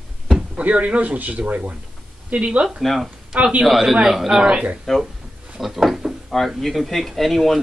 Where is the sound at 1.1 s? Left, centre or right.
Right.